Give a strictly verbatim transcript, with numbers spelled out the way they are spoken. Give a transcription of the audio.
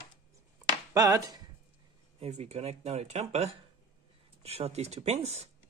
But if we connect now the jumper, short these two pins.